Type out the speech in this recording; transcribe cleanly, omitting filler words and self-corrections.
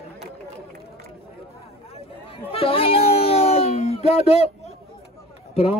Ayo. Gado.